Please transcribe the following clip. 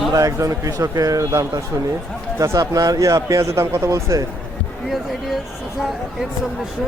আমরা একজন কৃষকের দামটা শুনি। চাচা, আপনার পেঁয়াজের দাম কত বলছে? পেঁয়াজ এটি 4100।